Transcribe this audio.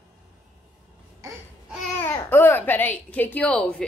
Oh, peraí, o que que houve?